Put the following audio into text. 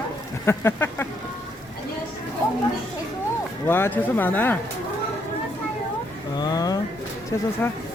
와, 채소 많아. 어, 채소 사.